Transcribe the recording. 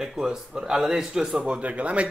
Aqueous அல்லது H2SO பொறுத்து வைக்கலாம்.